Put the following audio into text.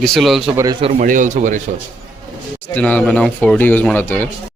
ಬಿಸಿಲು ಆಲ್ಸೋ ಬರೇಶ್ವರ್, ಮಳಿ ಆಲ್ಸೋ ಬರೇಶ್ವರ್. ದಿನ ಆದ್ಮೇಲೆ ನಾವು 4D use ಮಾಡತ್ತೇವೆ.